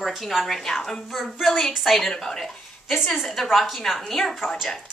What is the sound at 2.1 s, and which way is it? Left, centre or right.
A woman's voice, centre.